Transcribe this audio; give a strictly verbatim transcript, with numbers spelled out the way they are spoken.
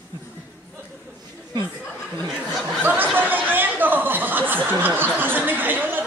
Solo estoy leyendo. Se me cayó la